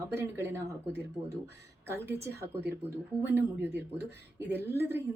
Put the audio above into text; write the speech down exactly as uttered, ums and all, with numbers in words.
ಆಭರಣಗಳನ್ನು ಹಾಕೋದಿರ್ಬೋದು, ಕಾಲ್ಗೆಜ್ಜೆ ಹಾಕೋದಿರ್ಬೋದು, ಹೂವನ್ನು ಮುಡಿಯೋದಿರ್ಬೋದು, ಇದೆಲ್ಲದರ ಹಿಂದೆ.